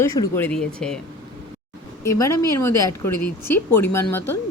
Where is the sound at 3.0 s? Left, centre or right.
Left.